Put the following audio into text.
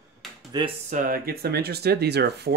This gets them interested. These are a 4.